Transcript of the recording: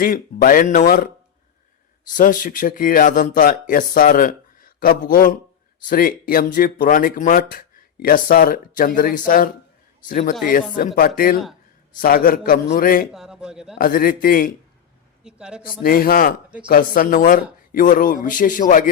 ಬಾಯಣ್ಣವರ್, ಸಹ ಶಿಕ್ಷಕಿಯಾದಂಥ SR Kabgol, Shri MG Puranik Math, SR Chandragi sir, Shrimati SM Patil, Sagar Kamnure, ಅದೇ ರೀತಿ ಸ್ನೇಹ ಕಳ್ಸಣ್ಣವರ್ ಇವರು ವಿಶೇಷವಾಗಿ.